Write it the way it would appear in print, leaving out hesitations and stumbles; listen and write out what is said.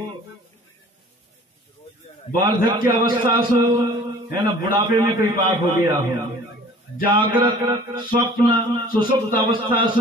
वार्धक्य अवस्था सु, है ना, बुढ़ापे में कोई पाप हो गया हो, जागृत स्वप्न सुसुप्त अवस्था।